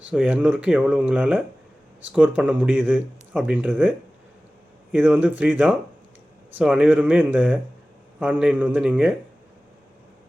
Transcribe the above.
So 200க்கு எவ்வளோ உங்களால் score பண்ண முடியுது அப்படின்றது. இது வந்து ஃப்ரீ தான். ஸோ அனைவருமே இந்த ஆன்லைன் வந்து நீங்கள்.